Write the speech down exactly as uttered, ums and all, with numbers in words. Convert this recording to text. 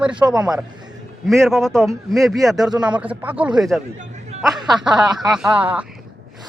সব আমার। মেয়ের বাবা তো মেয়ে বিয়ে দেওয়ার জন্য আমার কাছে পাগল হয়ে যাবে।